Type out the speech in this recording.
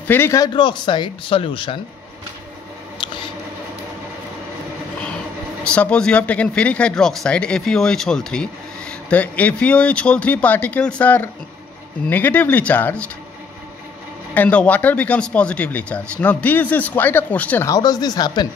Ferric hydroxide solution, suppose you have taken ferric hydroxide FeOH whole 3, the FeOH whole 3 particles are negatively charged and the water becomes positively charged. Now this is quite a question. How does this happen?